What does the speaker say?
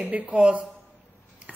Because.